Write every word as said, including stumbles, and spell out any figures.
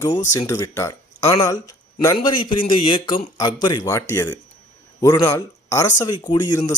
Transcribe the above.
சென்று விட்டார். ஆனால் நண்பரை பிரிந்த ஏக்கம் அக்பரை வாட்டியது. ஒரு நாள் அரசவை கூடியிருந்த.